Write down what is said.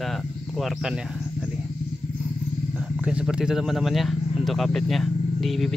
Kita keluarkan ya tadi. Nah, mungkin seperti itu teman-teman ya untuk update-nya di bibit.